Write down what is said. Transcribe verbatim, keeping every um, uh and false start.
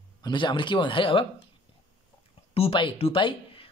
भनेपछि हाम्रो के भन्दाखेरि अब two pi two pi.